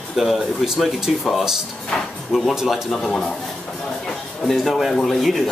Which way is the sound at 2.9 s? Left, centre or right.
Centre.